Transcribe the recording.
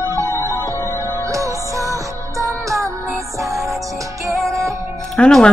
I don't know why.